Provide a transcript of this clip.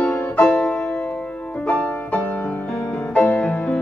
(no speech)